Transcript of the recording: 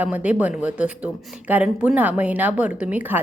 मध्ये बनवत असतो, कारण पुन्हा महिनाभर तुम्ही खात.